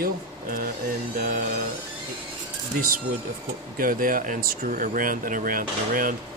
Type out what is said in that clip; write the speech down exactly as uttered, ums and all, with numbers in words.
Uh, and uh, this would of course go there and screw around and around and around.